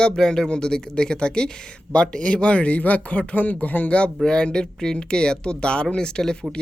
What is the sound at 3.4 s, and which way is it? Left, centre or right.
Speech, left.